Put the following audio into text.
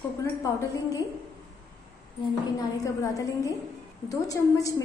Coconut powder लेंगे, यानी कि नारियल का बुरादा लेंगे। 2 चम्मच।